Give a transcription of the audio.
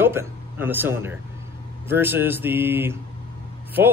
Open on the cylinder versus the full.